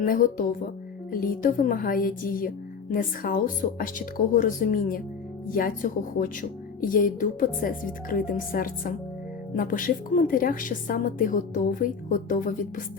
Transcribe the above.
Не готова. Літо вимагає дії, не з хаосу, а з чіткого розуміння. Я цього хочу, і я йду по це з відкритим серцем. Напиши в коментарях, що саме ти готовий, готова відпустити.